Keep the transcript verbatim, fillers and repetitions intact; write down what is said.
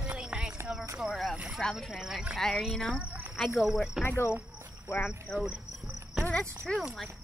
Really nice cover for um, a travel trailer tire, you know. I go where I go where I'm towed. No, that's true. Like.